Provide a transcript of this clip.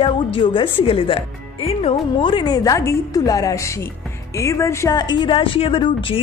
ಉದ್ಯೋಗ ಸಿಗಲಿದೆ. ಇನ್ನು ಮೂರನೇದಾಗಿ ತುಲಾರಾಶಿ. ಈ ವರ್ಷ ಈ ರಾಶಿಯವರು.